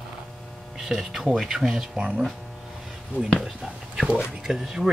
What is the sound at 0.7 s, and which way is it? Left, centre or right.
Speech, centre.